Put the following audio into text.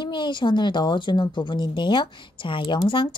애니메이션을 넣어주는 부분인데요. 자, 영상.